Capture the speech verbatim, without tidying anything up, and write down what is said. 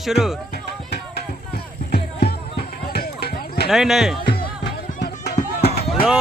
शुरू। नहीं नहीं। लो।